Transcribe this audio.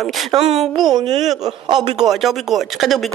Bonito. Ó o bigode, ó o bigode. Cadê o bigode?